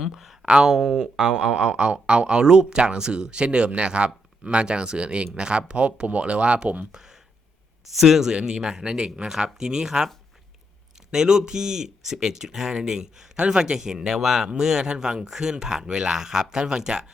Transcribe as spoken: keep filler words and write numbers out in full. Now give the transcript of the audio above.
เอาเอาเอาเอาเอาเอาเอารูปจากหนังสือเช่นเดิมนะครับ มาจากหนังสือนั่นเองนะครับ เพราะผมบอกเลยว่าผม ซื้อหนังสือเล่มนี้มานั่นเองนะครับ ทีนี้ครับ ในรูปที่ สิบเอ็ดจุดห้า นั่นเอง ท่านฟังจะเห็นได้ว่าเมื่อท่านฟังเคลื่อนผ่านเวลาครับ ท่านฟังจะ